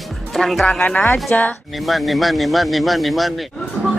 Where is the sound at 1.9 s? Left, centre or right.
Centre.